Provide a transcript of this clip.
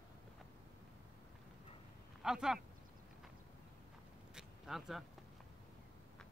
ארצה! ארצה.